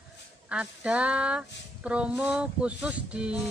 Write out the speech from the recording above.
Ada promo khusus di